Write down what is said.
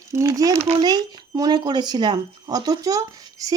নিজের বলেই মনে করেছিলাম, অথচ সে।